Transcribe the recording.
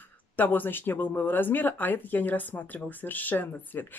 Того, значит, не было моего размера, а этот я не рассматривала совершенно цвет.